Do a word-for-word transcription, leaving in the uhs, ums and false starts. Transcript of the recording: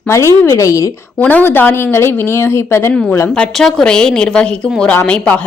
மலிவு விலையில் உணவு தானியங்களை விநியோகிப்பதன் மூலம் பற்றாக்குறையை நிர்வகிக்கும் ஒரு அமைப்பாக.